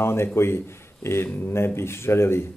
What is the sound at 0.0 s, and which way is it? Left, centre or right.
Speech, left.